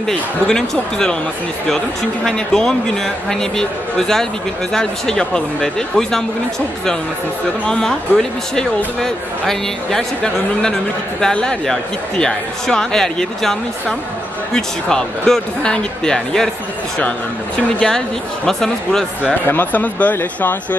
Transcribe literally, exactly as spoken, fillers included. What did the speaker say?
Değil. Bugünün çok güzel olmasını istiyordum. Çünkü hani doğum günü, hani bir özel bir gün, özel bir şey yapalım dedik. O yüzden bugünün çok güzel olmasını istiyordum ama böyle bir şey oldu ve hani gerçekten ömrümden ömür gitti derler ya, gitti yani. Şu an eğer yedi canlıysam üç kaldı. dördü falan gitti yani. Yarısı gitti şu an ömrüm. Şimdi geldik. Masamız burası. Ya masamız böyle. Şu an şöyle.